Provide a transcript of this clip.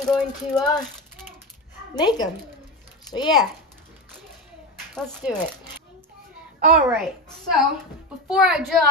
I'm going to make them. So yeah, let's do it. Alright, so before I drill